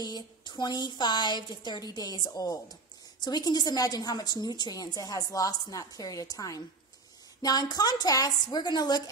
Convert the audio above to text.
25 to 30 days old. So we can just imagine how much nutrients it has lost in that period of time. Now, in contrast, we're going to look